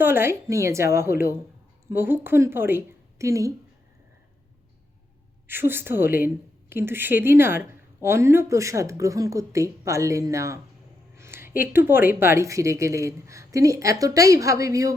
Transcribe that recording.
তলায় নিয়ে যাওয়া হলো। বহুক্ষণ পরে তিনি সুস্থ হলেন, কিন্তু সেদিন আর অন্নপ্রসাদ গ্রহণ করতে পারলেন না। একটু পরে বাড়ি ফিরে গেলেন। তিনি এতটাই ভাবে বিহ্বল।